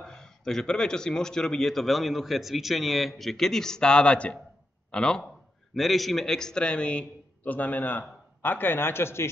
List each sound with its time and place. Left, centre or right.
0.0 s speech: centre
5.8 s a man's voice: centre; by 9.3 s left